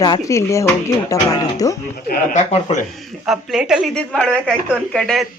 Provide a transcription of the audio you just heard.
ರಾತ್ರಿ ಇಲ್ಲೇ ಹೋಗಿ ಊಟ ಮಾಡಿದ್ದು. ಪ್ಯಾಕ್ ಮಾಡ್ಕೊಳ್ಳಿ. ಆ ಪ್ಲೇಟಲ್ಲಿ ಇದ್ದಿದ್ದು ಮಾಡ್ಬೇಕಾಯ್ತು ಒಂದ್ ಕಡೆ.